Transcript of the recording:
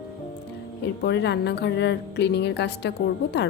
এরপরে রান্নাঘরের ক্লিনিংয়ের কাজটা করব।